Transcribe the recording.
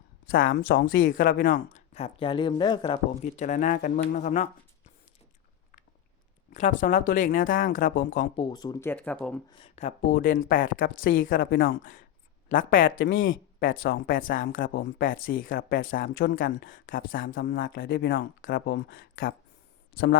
324 ครับพี่น้องครับอย่าลืมเด้อครับผมพิจารณากันเมืองเนาะครับเนาะ ครับสำหรับตัวเลขแนวทางครับผมของปู่ 07 ครับผมครับปู่เด่น 8 กับ 4 ครับพี่น้อง หลัก 8 จะมี 82 83 ครับผม 84 ครับ 83 ชนกันครับ3สำนักเลยเด้อพี่น้องครับผมครับ สำหรับ